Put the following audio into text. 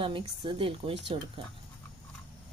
Mix ഇതിലേക്ക് ഒഴിച്ചു കൊടുക്കുക.